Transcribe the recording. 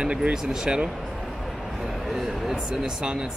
Degrees in the shadow. It's in the sun, it's